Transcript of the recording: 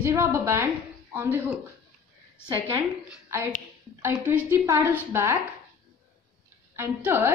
The rubber band on the hook. Second, I twist the paddles back. And third,